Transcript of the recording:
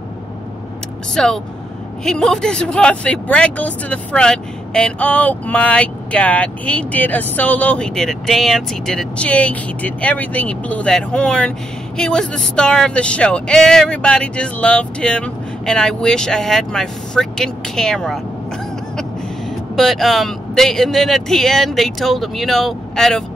So he moved his one thing. Brad goes to the front, and oh my God, he did a solo, he did a dance, he did a jig, he did everything. He blew that horn. He was the star of the show. Everybody just loved him, and I wish I had my freaking camera. But and then at the end, they told him, you know, out of